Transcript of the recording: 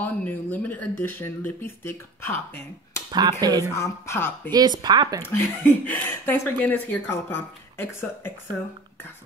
All new limited edition lippy stick popping. Popping. Because I'm popping. It's popping. Thanks for getting us here, ColourPop. XOXO Gossip.